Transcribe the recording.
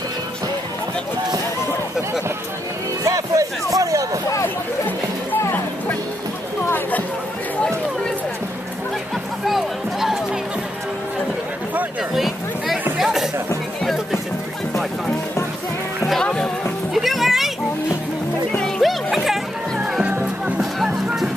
Calf raises, 20 of them. Partner. I thought they said 3 to 5 times. You do 8? Okay.